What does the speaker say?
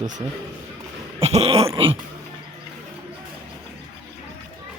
আছে।